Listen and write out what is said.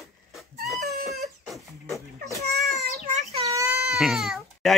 E